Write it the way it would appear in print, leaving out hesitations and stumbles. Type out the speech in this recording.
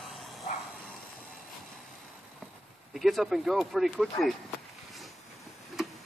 It gets up and go pretty quickly.